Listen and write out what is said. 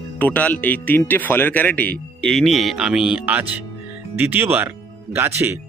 Total এই তিনটে ফলের ক্যারেটে এই নিয়ে আমি আজ দ্বিতীয়বার গাছে।